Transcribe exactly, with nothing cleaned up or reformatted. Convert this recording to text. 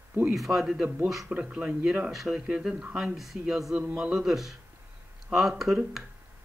Bu ifadede boş bırakılan yere aşağıdakilerden hangisi yazılmalıdır? A kırk.